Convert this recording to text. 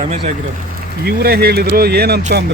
Damage ಆಗಿರೋದು. ಇವರೇ ಹೇಳಿದರು ಏನಂತ ಅಂದ್ರೆ.